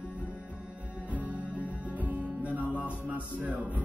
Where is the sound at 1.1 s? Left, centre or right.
Right.